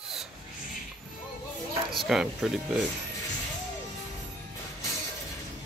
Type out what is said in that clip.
It's gotten pretty big.